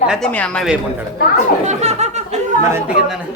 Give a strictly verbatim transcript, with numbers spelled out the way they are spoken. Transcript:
లేకపోతే మీ అన్నయ్య వైపు ఉంటాడు. మరి అంతే కదా.